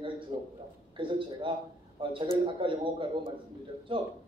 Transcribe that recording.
생각이 들었고요. 그래서 제가 아까 영어과로 말씀드렸죠.